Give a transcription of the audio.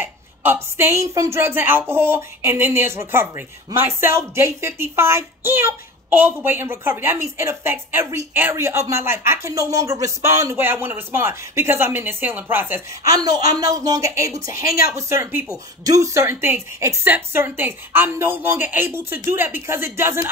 Abstain from drugs and alcohol, and then there's recovery. Myself, day 55, all the way in recovery. That means it affects every area of my life. I can no longer respond the way I want to respond because I'm in this healing process. I'm no longer able to hang out with certain people, do certain things, accept certain things. I'm no longer able to do that because it doesn't